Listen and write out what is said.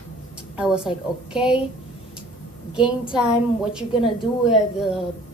I was like, okay, game time, what you gonna do if the